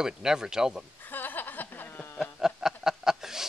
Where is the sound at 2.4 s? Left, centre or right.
Centre.